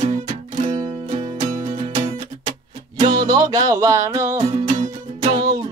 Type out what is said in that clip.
淀川の。